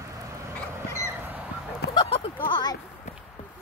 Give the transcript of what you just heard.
Oh God.